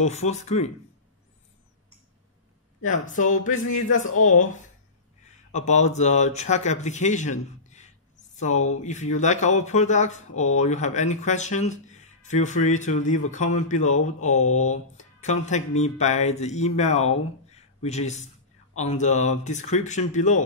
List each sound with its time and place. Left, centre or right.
0.0 s speech: centre
2.8 s speech: left